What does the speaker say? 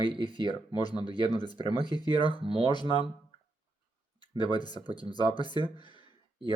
Ефір. Можна доєднатись в прямих ефірах, можна дивитися потім записи. І